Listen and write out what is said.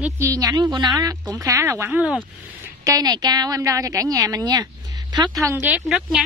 Cái chi nhánh của nó cũng khá là quắn luôn. Cây này cao em đo cho cả nhà mình nha. Thoát thân ghép rất ngắn.